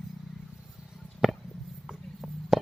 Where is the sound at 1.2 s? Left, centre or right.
Centre.